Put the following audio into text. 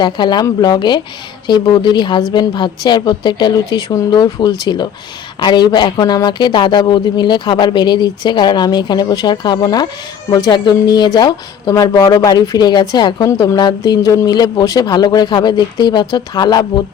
দেখালাম ব্লগে, সেই বৌদিরই হাজব্যান্ড ভাজছে, আর প্রত্যেকটা লুচি সুন্দর ফুল ছিল। আর এই এখন আমাকে দাদা বৌদি মিলে খাবার বেড়ে দিচ্ছে, কারণ আমি এখানে বসে আর খাবো না। বলছে একদম নিয়ে যাও, তোমার বড় বাড়ি ফিরে গেছে, এখন তোমরা তিনজন মিলে বসে ভালো করে খাবে। দেখতেই পাচ্ছ থালা।